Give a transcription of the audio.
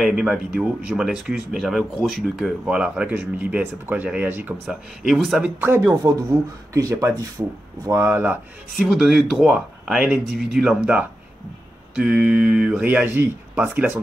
Aimé ma vidéo, je m'en excuse, mais j'avais gros sur le cœur. Voilà, fallait que je me libère, c'est pourquoi j'ai réagi comme ça. Et vous savez très bien au fond de vous que j'ai pas dit faux. Voilà. Si vous donnez le droit à un individu lambda de réagir parce qu'il a son